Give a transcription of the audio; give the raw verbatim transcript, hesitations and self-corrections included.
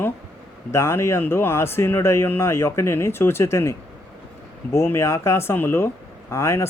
దానియందు ఆసీనుడైయున్న యొకనిని చూచితిని. భూమ్యాకాశములు ఆయన.